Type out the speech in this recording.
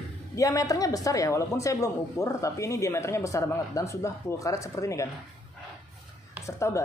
Diameternya besar ya, walaupun saya belum ukur, tapi ini diameternya besar banget dan sudah full karet seperti ini kan. Serta udah